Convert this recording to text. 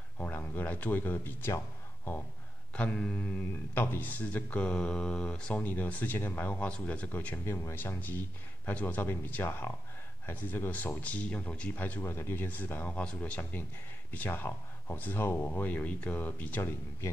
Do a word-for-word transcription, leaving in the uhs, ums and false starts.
哦，两个来做一个比较，哦，看到底是这个 Sony 的四千两百万画素的这个全片幅的相机拍出的照片比较好，还是这个手机用手机拍出来的六千四百万画素的相片比较好？哦，之后我会有一个比较的影片。